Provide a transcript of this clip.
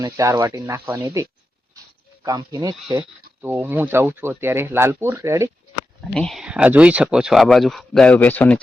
ચાર વાટી નાખવાની હતી, કામ ફિનિશ છે. તો હું જાઉં છું અત્યારે લાલપુર, રેડી. અને આ જોઈ શકો છો, આ બાજુ ગાયો ભેંસોને.